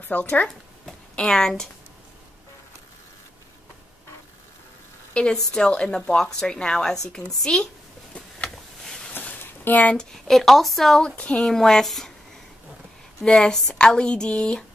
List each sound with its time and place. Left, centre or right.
0.1 s speech: left
1.2 s speech: centre
5.1 s speech: centre
7.5 s speech: left
9.1 s a sound: left
10.1 s a woman's voice: centre
11.0 s speech: centre
11.3 s speech: centre
13.2 s speech: centre